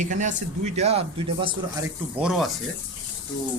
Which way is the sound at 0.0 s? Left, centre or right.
Right.